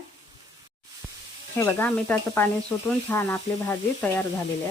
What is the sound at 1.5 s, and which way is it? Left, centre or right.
Speech, centre.